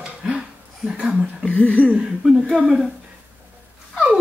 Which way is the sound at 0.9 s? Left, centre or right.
Centre.